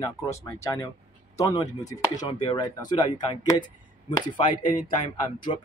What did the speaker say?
Across my channel, turn on the notification bell right now so that you can get notified anytime I'm dropping.